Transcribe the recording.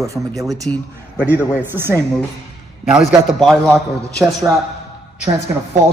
It from a guillotine, but either way, it's the same move. Now he's got the body lock or the chest wrap. Trent's gonna fall.